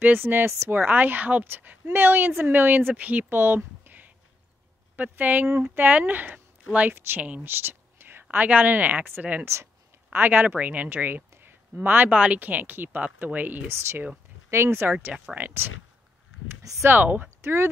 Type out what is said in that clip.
business where I helped millions and millions of people. But then life changed. I got in an accident. I got a brain injury. My body can't keep up the way it used to. Things are different. So through